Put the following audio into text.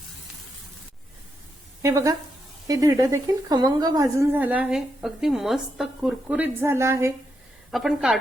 हे बघा, हे धिरडं देखील खमंग भाजून झालं आहे, अगदी मस्त कुरकुरीत झालं आहे. आपण काढून.